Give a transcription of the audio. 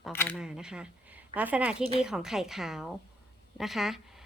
ตอกออกมานะคะ ลักษณะที่ดีของไข่ขาว นะคะ